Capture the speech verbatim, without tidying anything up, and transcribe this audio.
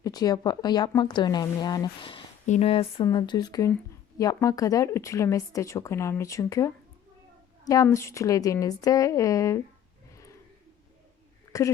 Ütü yap- yapmak da önemli yani. İğne oyasını düzgün yapmak kadar ütülemesi de çok önemli çünkü. Yanlış ütülediğinizde e,